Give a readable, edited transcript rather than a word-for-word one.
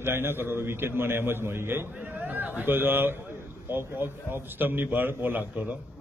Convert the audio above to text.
Try ના કરો, wicket મને એમ જ મળી ગઈ, because of સ્ટમ્પની બહાર બોલ લાગતો હતો.